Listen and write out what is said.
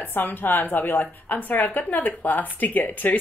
Sometimes I'll be like, I'm sorry, I've got another class to get to.